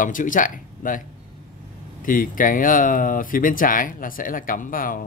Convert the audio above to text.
Dòng chữ chạy đây. Thì cái phía bên trái là sẽ là cắm vào.